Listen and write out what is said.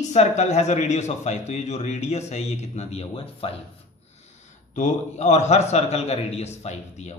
Circle has a radius of 5, तो ये जो रेडियस है ये कितना दिया हुआ है 5, तो और हर सर्कल का रेडियस 5 दिया।